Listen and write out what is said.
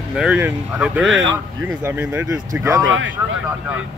They're in unison. I mean, they're just together. No, I'm sure they're not done.